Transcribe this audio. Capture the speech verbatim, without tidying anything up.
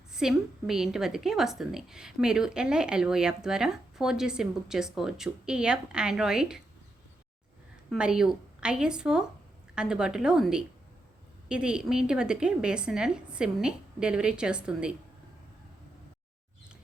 SIM మీ ఇంటి వద్దకే వస్తుంది. మీరు ఎల్ఐఎల్ఓ యాప్ ద్వారా four G SIM book చేసుకోవచ్చు. ఈ యాప్ ఆండ్రాయిడ్ మరియు ఐఓఎస్ అందుబాటులో ఉంది. ఇది మీ ఇంటి వద్దకే బిఎస్ఎన్ఎల్ సిమ్ని డెలివరీ చేస్తుంది.